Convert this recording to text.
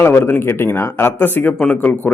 வருதுன்னு கேட்டிங்கன்னா, ரத்த சிகப்பணுக்கள்.